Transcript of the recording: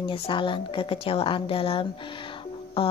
Penyesalan, kekecewaan dalam.